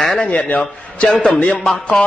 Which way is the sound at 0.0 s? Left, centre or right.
Centre.